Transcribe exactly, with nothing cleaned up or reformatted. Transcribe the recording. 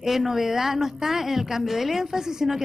Eh, novedad no está en el cambio del énfasis, sino que